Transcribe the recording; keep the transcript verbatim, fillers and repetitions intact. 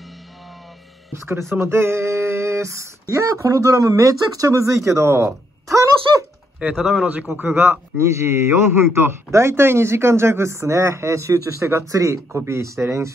お疲れ様でーす。いやー、このドラムめちゃくちゃむずいけど、楽しい。えー、ただいまの時刻がにじよんぷんと、だいたいにじかん弱っすね。えー、集中してがっつりコピーして練習。